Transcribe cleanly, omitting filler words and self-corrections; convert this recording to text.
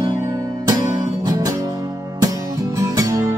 (no speech)